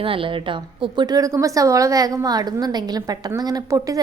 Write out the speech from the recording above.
നല്ലത് കേട്ടോ. ഉപ്പിട്ട് കൊടുക്കുമ്പോൾ സവോള വേഗം വാടുന്നുണ്ടെങ്കിലും പെട്ടെന്ന് ഇങ്ങനെ പൊട്ടി.